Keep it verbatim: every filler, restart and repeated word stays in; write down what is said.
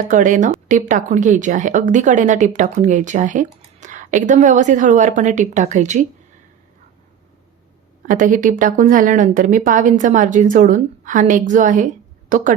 कडेनं टीप टाकून घ्यायची आहे. अगदी कडेनं टीप टाकून घ्यायची आहे. एकदम व्यवस्थित हळूवारपणे टीप टाकायची. आता ही टीप टाकून झाल्यानंतर मी पाव इंच मार्जिन सोडून हा नेक जो आहे तो कट.